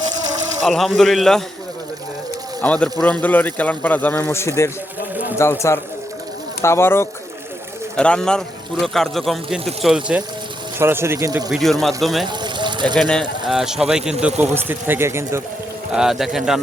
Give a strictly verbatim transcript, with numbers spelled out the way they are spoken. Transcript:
আলহামদুলিল্লাহ, আমাদের পুরন্দুলারি কেলানপাড়া জামে মসজিদের জালসার তাবারক রান্নার পুরো কার্যক্রম কিন্তু চলছে সরাসরি কিন্তু ভিডিওর মাধ্যমে। এখানে আহ, সবাই কিন্তু উপস্থিত থেকে কিন্তু আহ, দেখেন রান্না।